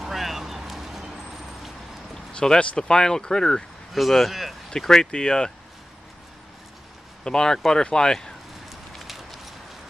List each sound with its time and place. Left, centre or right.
0.0 s vehicle: centre
2.6 s speech: left
3.9 s speech: centre
4.6 s speech: centre
7.2 s speech: centre
8.6 s a sound: centre